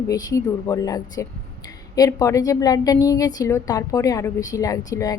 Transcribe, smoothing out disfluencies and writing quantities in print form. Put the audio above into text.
বেশি দুর্বল লাগছে। এরপরে যে ব্লাডটা নিয়ে গেছিলো তারপরে আরও বেশি লাগছিলো।